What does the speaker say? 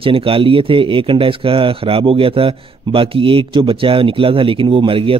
निकाल लिए थे। एक अंडा इसका ख़राब हो गया था, बाकी एक जो बच्चा निकला था लेकिन वो मर गया।